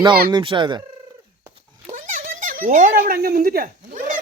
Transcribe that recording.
ಇನ್ನೂ ಒಂದು ನಿಮಿಷ ಇದೆ. ಓಡಬಿಡ ಹಂಗೆ ಮುಂದಕ್ಕೆ.